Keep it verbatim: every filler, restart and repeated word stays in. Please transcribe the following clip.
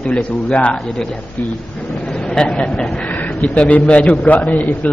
Tulis surat je duduk di hati. Kita bimbang juga ni.